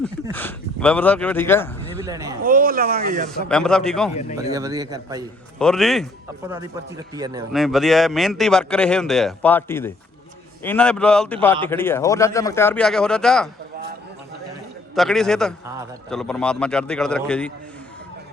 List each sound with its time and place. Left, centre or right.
0.0 s speech: centre
2.0 s a man's voice: centre
2.4 s speech: right
3.2 s speech: centre
4.1 s speech: left
4.5 s a man's voice: centre
5.5 s speech: centre
6.5 s a man's voice: centre
7.5 s speech: centre
14.9 s speech: centre